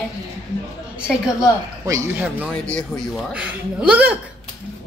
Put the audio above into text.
Say good luck. Wait, you have no idea who you are? No, look, look.